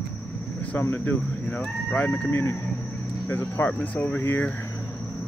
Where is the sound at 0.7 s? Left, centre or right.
Left.